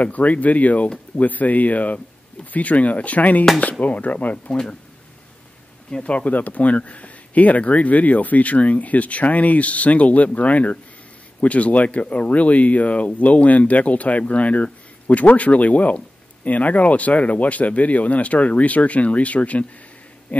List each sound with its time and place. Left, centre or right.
0.0 s speech: left
5.9 s speech: left